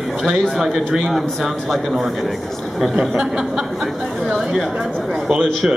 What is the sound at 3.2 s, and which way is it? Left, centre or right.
A man's voice, centre.